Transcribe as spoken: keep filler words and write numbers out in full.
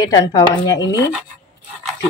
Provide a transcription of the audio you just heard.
Dan bawangnya ini.